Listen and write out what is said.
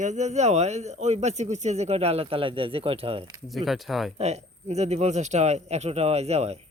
যা হয় ওই বাচ্চা কুচ্চে যে কয়টা আল্লাহ তালা দেয়, যে কয়টা হয়। যে কয়টা হয়। হ্যাঁ, যদি 50টা হয়, 100টা হয়, যা হয়।